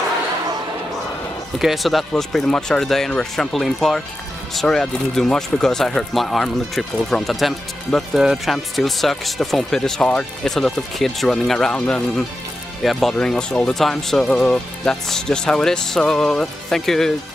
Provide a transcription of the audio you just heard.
Okay, so that was pretty much our day in Rush Trampoline Park. Sorry I didn't do much because I hurt my arm on the triple front attempt. But the tramp still sucks, the foam pit is hard, it's a lot of kids running around and yeah, bothering us all the time, so that's just how it is. So thank you.